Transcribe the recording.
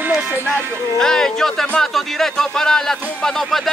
Un escenario. Ey, yo te mato directo para la tumba, no puedes.